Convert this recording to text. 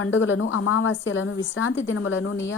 పండుగలను, అమావాస్యలను, విశ్రాంతి దినములను,